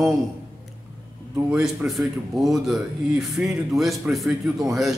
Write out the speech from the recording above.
Do ex-prefeito Boda e filho do ex-prefeito Hildon Regis.